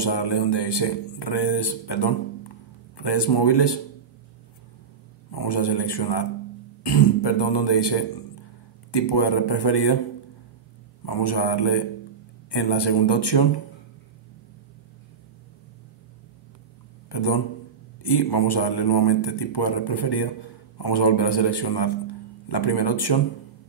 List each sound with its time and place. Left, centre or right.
0.0 s speech: left
5.3 s a man's voice: left
11.1 s a man's voice: left
17.1 s a sound: left
18.0 s speech: left